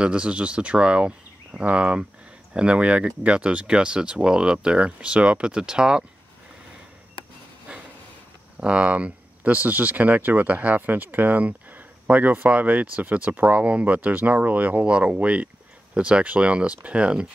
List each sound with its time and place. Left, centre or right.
0.0 s speech: right
8.5 s speech: right